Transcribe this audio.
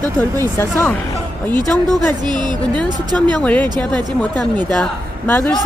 돌고 있어서 이 정도 가지고는 수천 명을 제압하지 못합니다. 막을 수